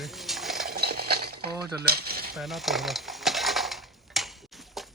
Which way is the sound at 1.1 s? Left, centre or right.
Right.